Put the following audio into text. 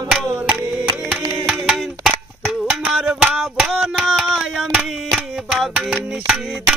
মলিন, তোমার ভাবনায় আমি ভাবি নিশিদিন।